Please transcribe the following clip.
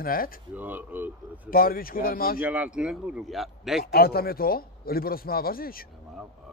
Hned? Jo, Párvičku tady máš? Dělat nebudu. Já, nech to. Ale tam je to? Liboros má vařič. Já mám.